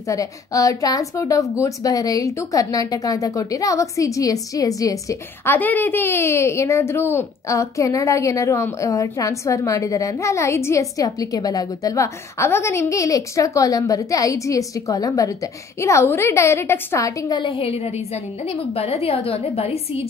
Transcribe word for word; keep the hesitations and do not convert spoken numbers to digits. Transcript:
Transport of goods by rail to Karnataka ಅಂತ ಕೊಟ್ಟಿದ್ರೆ ಅವಾಗ C G S T S G S T. ಅದೇ ರೀತಿ ಏನಾದರೂ ಕೆನಡಾಗೆ ಏನಾದ್ರು ಟ್ರಾನ್ಸ್ಫರ್ ಮಾಡಿದ್ದಾರೆ ಅಂದರೆ ಅಲ್ಲಿ I G S T applicable ಆಗುತ್ತಲ್ವಾ? ಆವಾಗ ನಿಮಗೆ ಇಲ್ಲಿ ಎಕ್ಸ್ಟ್ರಾ ಕಾಲಮ್ ಬರುತ್ತೆ, I G S T column ಬರುತ್ತೆ. ಇಲ್ಲ ಅವರೇ ಡೈರೆಕ್ಟಾಗಿ ಸ್ಟಾರ್ಟಿಂಗಲ್ಲೇ ಹೇಳಿರೋ ರೀಸನಿಂದ ನಿಮಗೆ ಬರೋದು ಯಾವುದು ಅಂದರೆ ಬರೀ ಸಿ.